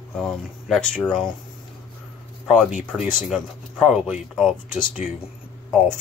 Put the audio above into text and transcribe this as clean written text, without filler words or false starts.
Next year I'll probably be producing, probably I'll just do all